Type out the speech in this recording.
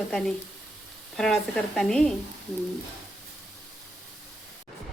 होताना फराळाचं करताना.